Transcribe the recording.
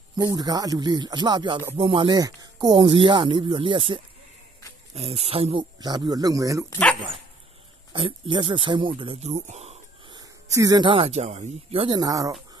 မဟုတ်တကားအလူလေးအလှပြတော့အပေါ်မှာလဲကိုအောင်စီကနေပြီးတော့လျှက်စစ်အဲဆိုင်ဖို့လာပြီးတော့လုံမယ်လို့သိရပါတယ်။အဲလျှက်စစ်ဆိုင်ဖို့အတွက်လည်းသူတို့စီစဉ်ထားတာကြာပါပြီ။ပြောချင်တာကတော့။